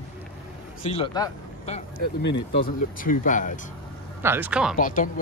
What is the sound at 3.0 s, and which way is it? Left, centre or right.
Speech, left.